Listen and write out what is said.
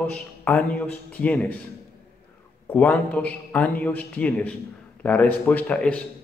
Años tienes? ¿Cuántos años tienes? La respuesta es.